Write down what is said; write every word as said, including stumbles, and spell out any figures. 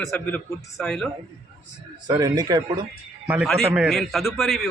సభ్యులు పూర్తి స్థాయిలో. సార్, ఎన్నిక ఎప్పుడు? అది మళ్ళీ కొత్త మేయర్. నేను తదుపరి.